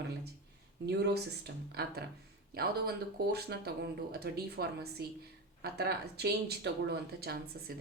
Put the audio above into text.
Neuro system, ಆ ಥರ ಯಾವುದೋ ಒಂದು ಕೋರ್ಸ್ನ ತಗೊಂಡು ಅಥವಾ ಡಿ ಫಾರ್ಮಸಿ ಆ ಥರ ಚೇಂಜ್ ತಗೊಳ್ಳುವಂಥ ಚಾನ್ಸಸ್ ಇದೆ.